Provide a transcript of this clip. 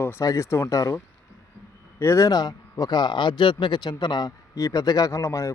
సాగిస్తూ ఉంటారు. ఏదైనా ఒక ఆధ్యాత్మిక చింతన ఈ పెద్దకాకంలో మనం.